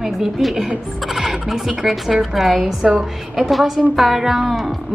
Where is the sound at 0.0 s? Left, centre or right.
Centre.